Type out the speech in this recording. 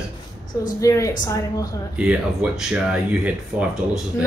So it was very exciting, wasn't it? Yeah, of which you had $5 of that.